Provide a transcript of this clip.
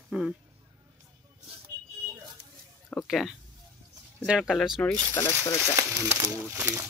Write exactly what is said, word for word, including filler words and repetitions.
ಹ್ಞೂ ಓಕೆ, ಇದರ ಕಲರ್ಸ್ ನೋಡಿ, ಇಷ್ಟು ಕಲರ್ಸ್ ಬರುತ್ತೆ. One, two, three.